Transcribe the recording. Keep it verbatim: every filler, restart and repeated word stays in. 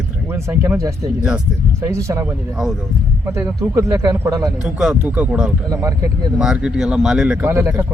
ಹೂವಿನ ಸಂಖ್ಯೆನೂ ಜಾಸ್ತಿ ಆಗಿದೆ. ಜಾಸ್ತಿ. ಸೈಜು ಚೆನ್ನಾಗಿ ಬಂದಿದೆ. ಹೌದೌದು. ಮತ್ತೆ ಇದು ತೂಕದ ಲೆಕ್ಕ ಏನು ಕೊಡಲ್ಲ ನೀವು? ತೂಕ ತೂಕ ಕೊಡಲ್ಲ. ಎಲ್ಲ ಮಾರ್ಕೆಟ್ಗೆ? ಮಾರ್ಕೆಟ್ಗೆಲ್ಲ ಮಾಲೆ ಲೆಕ್ಕ. ಮಾಲೆ ಲೆಕ್ಕ.